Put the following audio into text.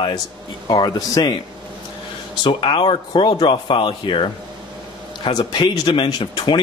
Are the same. So our CorelDRAW file here has a page dimension of 20.